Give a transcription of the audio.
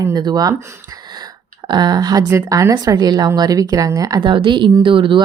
இந்த துவா ஹஜ்ரத் அனஸ் ரலியல்லாஹு அவங்க அறிவிக்கிறாங்க. அதாவது இந்த ஒரு துவா.